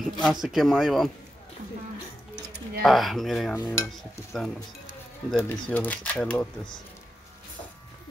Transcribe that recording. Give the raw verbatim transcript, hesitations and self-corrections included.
Ah, se quema ahí, va. Ah, miren amigos, aquí están los deliciosos elotes.